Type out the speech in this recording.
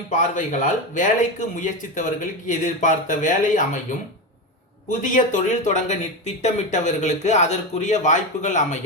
பார்வைகளால் வேலைக்கு முயற்சித்தவர்களுக்கு எதிர்பார்த்த வேலை அமையும். புதிய தொழில் தொடங்க திட்டமிட்டவர்களுக்கு அதற்குரிய வாய்ப்புகள் அமையும்.